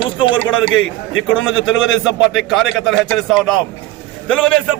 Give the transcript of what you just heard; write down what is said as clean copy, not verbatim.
చూస్తూ ఊరుకోవడానికి ఇక్కడున్న తెలుగుదేశం పార్టీ కార్యకర్తలు హెచ్చరిస్తా ఉన్నాం. తెలుగుదేశం.